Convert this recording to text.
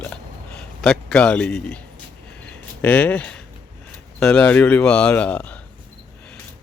തക്കാളി, നല്ല അടിപൊളി വാഴ.